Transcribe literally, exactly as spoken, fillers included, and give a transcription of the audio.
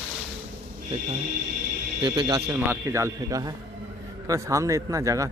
फेंका है, पेपे गाछ में मार के जाल फेंका है। थोड़ा सामने इतना जगह।